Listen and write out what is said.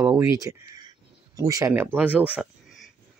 У Вити. Гусями обложился.